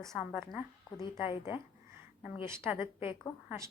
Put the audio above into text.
ಸಾಂಬಾರನ್ನ ಕುದೀತಾ ಇದೆ. ನಮಗೆ ಎಷ್ಟು ಅದಕ್ಕೆ ಬೇಕು ಅಷ್ಟು.